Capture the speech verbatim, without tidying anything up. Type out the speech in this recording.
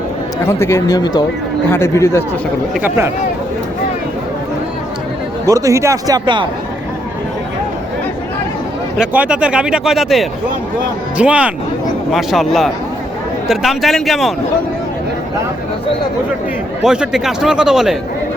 এখন থেকে নিয়মিত হাটে ভিডিও দেওয়ার চেষ্টা করবো। এটা আপনার গরু তো হিটে আসছে আপনার। এটা কয় দাঁতের গাবিটা? কয় দাঁতের? জোয়ান, মাশাআল্লাহ। তার দাম চাইলেন কেমন? পঁয়ষট্টি। কাস্টমার কত বলে?